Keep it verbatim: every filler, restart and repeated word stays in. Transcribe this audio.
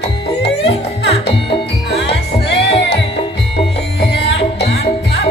Ih, asik. Iya, mantap.